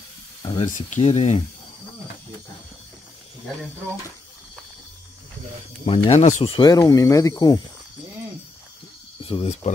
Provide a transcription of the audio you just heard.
A ver si quiere. Ya le entró. Mañana su suero, mi médico. Sí. Su.